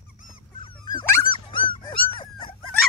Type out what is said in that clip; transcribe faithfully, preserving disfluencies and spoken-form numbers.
(no speech)